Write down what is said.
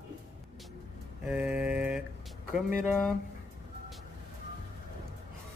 Câmera.